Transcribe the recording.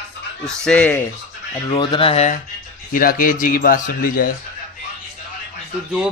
उससे अनुरोधना है कि राकेश जी की बात सुन ली जाए। तो जो।